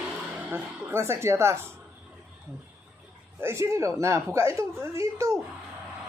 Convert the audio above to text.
Nah, kresek di atas. Sini loh. Nah, buka itu.